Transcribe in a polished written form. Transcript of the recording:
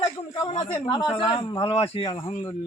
কেমন আছেন? ভালো আছেন? ভালো আছি আলহামদুলিল্লাহ।